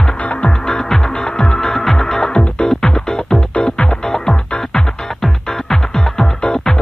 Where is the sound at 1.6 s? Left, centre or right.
Centre.